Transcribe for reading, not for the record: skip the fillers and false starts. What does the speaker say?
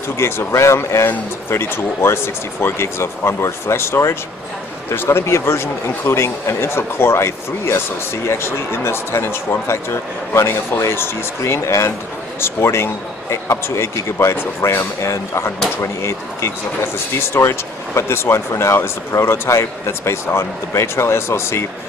2 gigs of RAM and 32 or 64 gigs of onboard flash storage. There's going to be a version including an Intel Core i3 SoC actually in this 10-inch form factor, running a full HD screen and sporting up to 8 gigabytes of RAM and 128 gigs of SSD storage. But this one for now is the prototype that's based on the Bay Trail SoC.